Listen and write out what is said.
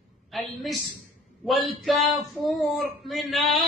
المسك والكافور من.